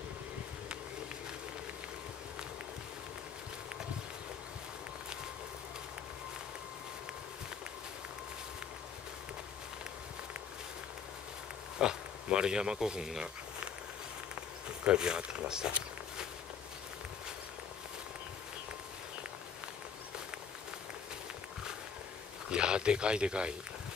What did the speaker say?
あ、丸山古墳が浮かび上がってきました。いやー、でかいでかい。